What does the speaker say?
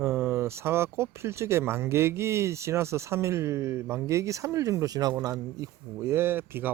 사과 꽃 필 적에 만개기 지나서 3일, 만개기 3일 정도 지나고 난 이후에 비가.